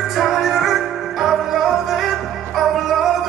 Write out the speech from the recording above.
Tired of loving, of loving.